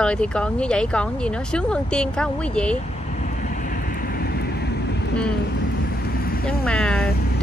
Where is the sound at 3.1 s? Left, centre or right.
Left.